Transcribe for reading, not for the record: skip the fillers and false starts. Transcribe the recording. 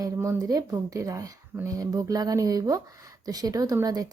মন্দিরে ভোগটি মানে ভোগ লাগানি হইব। তো সেটাও তোমরা দেখতে।